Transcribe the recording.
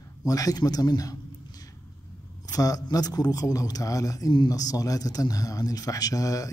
والحكمة منها. فنذكر قوله تعالى: إن الصلاة تنهى عن الفحشاء.